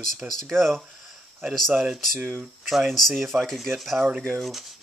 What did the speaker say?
Was supposed to go, I decided to try and see if I could get power to go.